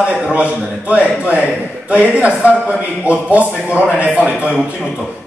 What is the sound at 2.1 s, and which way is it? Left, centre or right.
A man's voice, centre.